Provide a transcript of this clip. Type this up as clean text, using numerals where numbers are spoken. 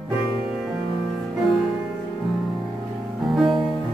(no speech)